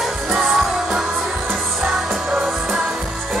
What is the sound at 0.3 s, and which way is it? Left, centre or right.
Music, centre.